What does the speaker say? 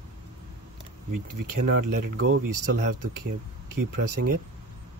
We cannot let it go. We still have to keep pressing it.